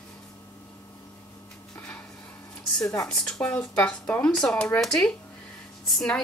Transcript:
So that's 12 bath bombs already. It's nice.